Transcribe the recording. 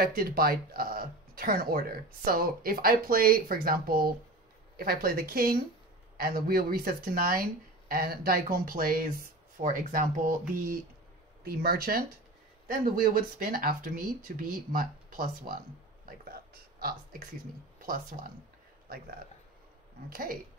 Affected by turn order. So if I play, for example, if I play the king and the wheel resets to 9 and Daikon plays, for example, the merchant, then the wheel would spin after me to be my +1, like that. Excuse me, +1, like that. Okay.